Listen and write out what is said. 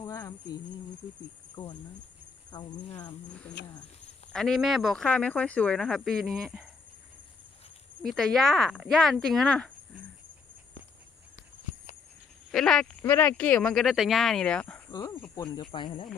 งามปีนี้มันคือปีก่อนนะเขาไม่งามมันจะหญ้า อันนี้แม่บอกข้าวไม่ค่อยสวยนะคะ ปีนี้ มีแต่หญ้าหญ้าจริงๆนะ เวลาเกี่ยวมันก็ได้แต่หญ้านี่แล้ว เออมันก็ปนเดี๋ยวไปแล้ว